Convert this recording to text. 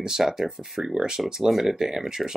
This out there for freeware, so it's limited to amateurs.